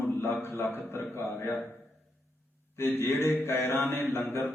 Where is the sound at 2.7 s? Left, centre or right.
Left.